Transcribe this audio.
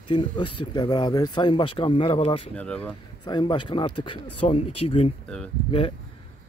Öztürk'le beraber. Sayın Başkan merhabalar. Merhaba. Sayın Başkan, artık son 2 gün Evet. ve